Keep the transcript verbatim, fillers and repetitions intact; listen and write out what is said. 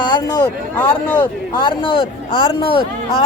அறுநூறு அறுநூறு அறுநூறு அறுநூறு.